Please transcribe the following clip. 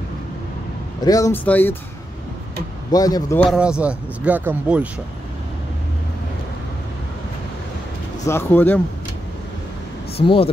Рядом стоит баня в 2 раза с гаком больше. Заходим, смотрим.